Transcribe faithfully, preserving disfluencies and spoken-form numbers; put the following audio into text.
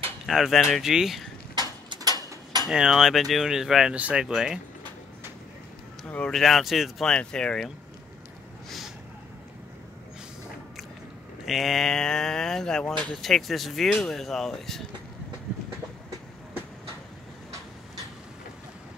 Out of energy, and all I've been doing is riding a Segway. I rode it down to the planetarium. And I wanted to take this view as always.